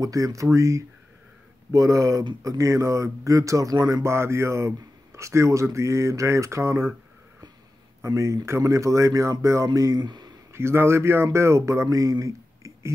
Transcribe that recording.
Within three. But, again, good tough running by the Steelers at the end. James Conner, I mean, coming in for Le'Veon Bell. I mean, he's not Le'Veon Bell, but, I mean,